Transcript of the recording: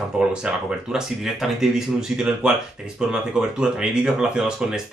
Tampoco lo que sea la cobertura. Si directamente vivís en un sitio en el cual tenéis problemas de cobertura, también hay vídeos relacionados con este.